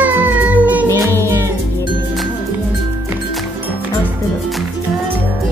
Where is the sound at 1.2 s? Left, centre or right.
Right.